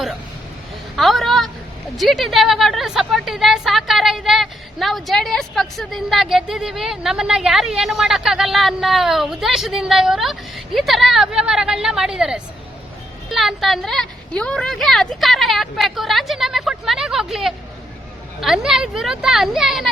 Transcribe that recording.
ಅವರು GT ದೇವೇಗೌಡರು support ಇದೆ, ಸಹಕಾರ ಇದೆ, ನಾವು ಜೆಡಿಎಸ್ ಪಕ್ಷದಿಂದ ಗೆದ್ದಿದೀವಿ, ನಮ್ಮನ್ನ ಯಾರು ಏನು ಮಾಡಕ್ಕಾಗಲ್ಲ ಅನ್ನೋ ಉದ್ದೇಶದಿಂದ ಇವರು ಈ ತರ ಅವ್ಯವಹಾರಗಳನ್ನ ಮಾಡಿದ್ದಾರೆ. ಇಲ್ಲ ಅಂತ ಅಂದ್ರೆ ಇವ್ರಿಗೆ ಅಧಿಕಾರ ಯಾಕೆ ಬೇಕು? ರಾಜೀನಾಮೆ ಕೊಟ್ಟು ಮನೆಗೆ ಹೋಗ್ಲಿ. ಅನ್ಯಾಯದ ವಿರುದ್ಧ ಅನ್ಯಾಯನ.